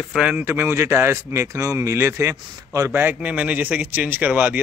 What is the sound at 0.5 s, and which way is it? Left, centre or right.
A man's voice, right.